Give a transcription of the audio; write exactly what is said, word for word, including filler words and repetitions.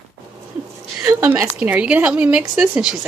I'm asking her, are you gonna help me mix this? And she's like,